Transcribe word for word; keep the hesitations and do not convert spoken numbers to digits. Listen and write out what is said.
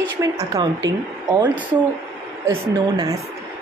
Management accounting also is known as